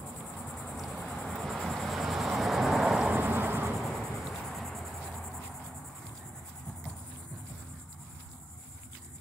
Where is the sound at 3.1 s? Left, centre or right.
Right.